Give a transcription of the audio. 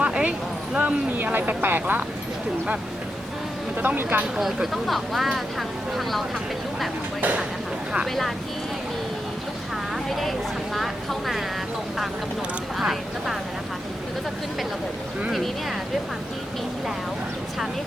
ว่า เอ๊ะเริ่มมีอะไรแปลกๆละถึงแบบ มันจะต้องมีการโกงเกิด คือต้องบอกว่าทางเราทำเป็นรูปแบบของบริษัทนะคะ ค่ะ เวลาที่มีลูกค้าไม่ได้ชำระเข้ามาตรงตามกำหนดหรืออะไรก็ตามนะคะคือก็จะขึ้นเป็นระบบ ทีนี้เนี่ยด้วยความที่ปีที่แล้วชาไม่